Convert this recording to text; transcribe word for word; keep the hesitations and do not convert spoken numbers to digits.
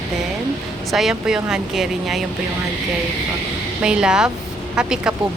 Natin. So, ayan po yung hand carry niya. Ayan po yung hand carry ko. My love, happy ka po.